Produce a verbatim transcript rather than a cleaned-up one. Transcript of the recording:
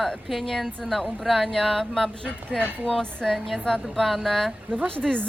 Pieniędzy na ubrania, ma brzydkie włosy, niezadbane. No właśnie, to jest.